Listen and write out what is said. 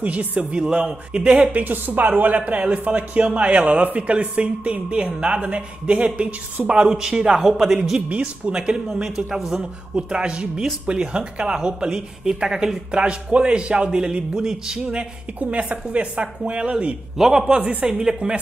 Fugir, seu vilão. E de repente o Subaru olha pra ela e fala que ama ela. Ela fica ali sem entender nada, né? De repente Subaru tira a roupa dele de bispo. Naquele momento ele tava usando o traje de bispo, ele arranca aquela roupa ali, ele tá com aquele traje colegial dele ali, bonitinho, né? E começa a conversar com ela ali. Logo após isso, a Emília começa